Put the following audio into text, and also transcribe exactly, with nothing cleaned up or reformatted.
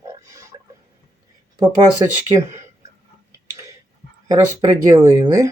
По пасочки розподілили.